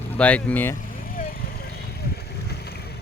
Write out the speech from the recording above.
Bike নিয়ে।